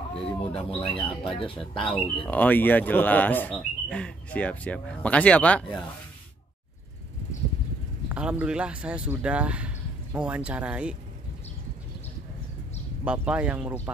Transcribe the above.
Jadi mudah mau nanya apa aja saya tahu gitu. Oh iya jelas. Siap, siap. Makasih ya Pak. Ya. Alhamdulillah saya sudah mewawancarai Bapak yang merupakan